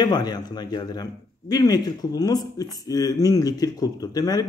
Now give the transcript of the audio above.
B variantına gəlirəm. 1 metr kubumuz 1000 litr kubdur. Deməli,